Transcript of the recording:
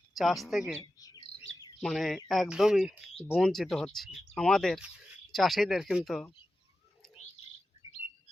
চাষ থেকে মানে একদমই বঞ্চিত হচ্ছি। আমাদের চাষিদের কিন্তু।